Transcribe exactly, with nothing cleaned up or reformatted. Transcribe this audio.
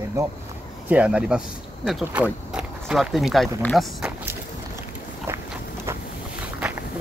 のチェアになります。で、ちょっと座ってみたいと思います。